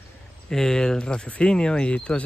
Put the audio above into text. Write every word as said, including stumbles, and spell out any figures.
el raciocinio y todas.